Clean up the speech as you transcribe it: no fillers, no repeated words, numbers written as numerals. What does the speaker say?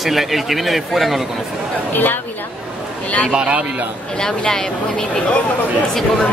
El que viene de fuera no lo conoce. El Ávila. El Bar Ávila. El Ávila es muy mítico. Se come.